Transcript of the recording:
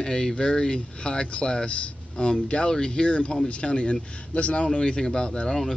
A very high class gallery here in Palm Beach County. And listen, I don't know anything about that. I don't know.